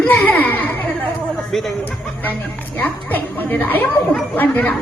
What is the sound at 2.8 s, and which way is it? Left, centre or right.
A woman's voice, left.